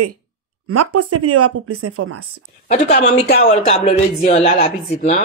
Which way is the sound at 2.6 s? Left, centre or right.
Left.